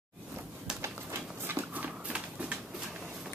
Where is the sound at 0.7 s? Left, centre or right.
Right; by 3.0 s centre.